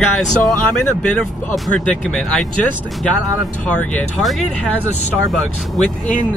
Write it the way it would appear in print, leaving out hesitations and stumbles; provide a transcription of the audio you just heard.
Guys, so I'm in a bit of a predicament. I just got out of Target. Target has a Starbucks within